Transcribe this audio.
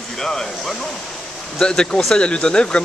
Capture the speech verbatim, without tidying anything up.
Dira, eh, ben non. Des, des conseils à lui donner vraiment?